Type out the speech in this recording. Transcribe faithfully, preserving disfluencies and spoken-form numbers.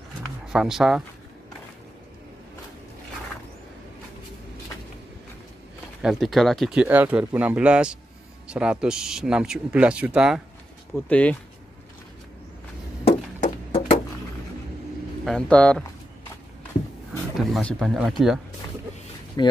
Avanza L tiga lagi G L dua ribu enam belas seratus enam belas juta putih. Panther, dan masih banyak lagi ya.